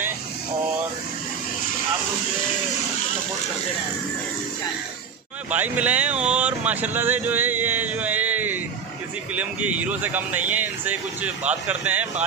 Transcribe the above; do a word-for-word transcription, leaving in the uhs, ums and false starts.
और आप लोग जो है सपोर्ट करते रहें। भाई मिले हैं और माशाल्लाह से जो है ये जो है किसी फिल्म के हीरो से कम नहीं है। इनसे कुछ बात करते हैं।